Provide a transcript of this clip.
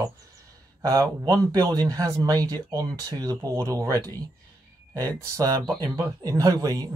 One building has made it onto the board already. It's but in no way.